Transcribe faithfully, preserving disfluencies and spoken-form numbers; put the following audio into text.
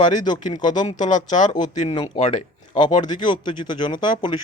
বাড়ি দক্ষিণ কদমতলা চার ও তিন নং ওয়ার্ডে। অপরদিকে উত্তেজিত জনতা পুলিশ।